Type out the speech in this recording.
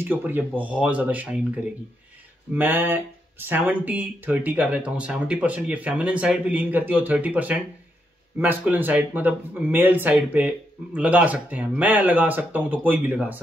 के ऊपर ये बहुत ज़्यादा शाइन करेगी। मैं 70-30 कर लेता हूँ, 70% ये फेमिनिन साइड पे लीन करती है और 30% मैस्कुलिन साइड, मतलब मेल साइड पे लगा सकते हैं। मैं लगा सकता हूं तो कोई भी लगा सकता।